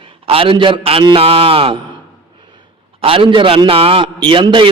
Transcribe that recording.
அறிஞர் அண்ணா. அறிஞர் அண்ணா எந்த